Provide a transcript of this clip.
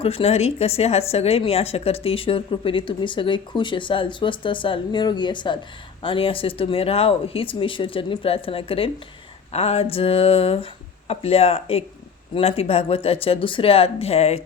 कृष्ण हरी. कसे आहात सगळे? मी आशा करते ईश्वर कृपेने तुम्ही सगळे खुश असाल, स्वस्थ असाल, निरोगी असाल आणि असेच तुम्ही राहाव हीच मी ईश्वरचरणी प्रार्थना करेन. आज आपल्या एकनाथी भागवताच्या दुसऱ्या अध्याय.